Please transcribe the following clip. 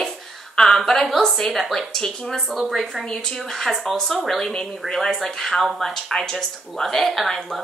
But I will say that like taking this little break from YouTube has also really made me realize like how much I just love it, and I love